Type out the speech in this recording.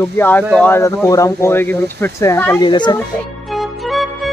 क्योंकि आज तो कोहरे के बीच फिर से हैं कल जैसे।